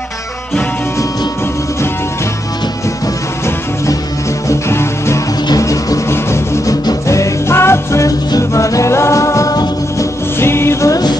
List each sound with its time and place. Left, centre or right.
4.5 s music: left
5.5 s music: left
9.9 s music: left